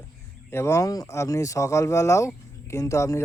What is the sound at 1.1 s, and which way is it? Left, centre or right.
Speech, left.